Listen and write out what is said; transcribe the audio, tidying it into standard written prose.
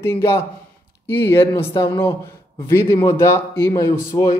I jednostavno vidimo da imaju svoj